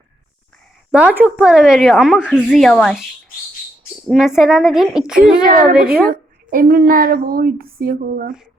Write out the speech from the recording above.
Daha çok para veriyor ama hızı yavaş. Mesela ne diyeyim, 200 lira Emir'in araba veriyor. şu. Emir'in araba oydu, siyah olan.